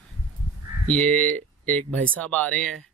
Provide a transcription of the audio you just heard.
ये एक भाई साहब आ रहे हैं।